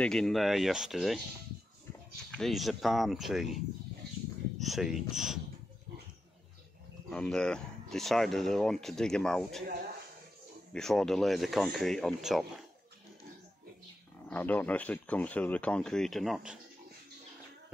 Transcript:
Digging there yesterday. These are palm tree seeds, and decided I want to dig them out before they lay the concrete on top. I don't know if they'd come through the concrete or not.